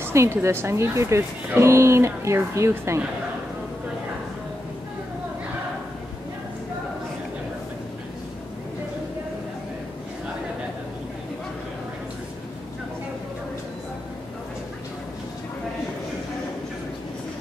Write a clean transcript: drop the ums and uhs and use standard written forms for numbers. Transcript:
Listening to this, I need you to clean your view thing.